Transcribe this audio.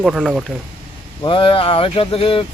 ঘটনা ঘটে? প্রায় 2:30 থেকে।